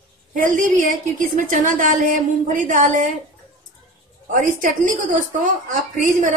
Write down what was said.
Healthy भी है क्योंकि इसमें चना दाल है, मूंगफली दाल है। और इस चटनी को दोस्तों आप फ्रिज में